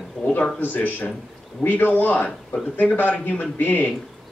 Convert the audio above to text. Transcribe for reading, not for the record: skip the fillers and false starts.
Hold our position. We go on. But the thing about a human being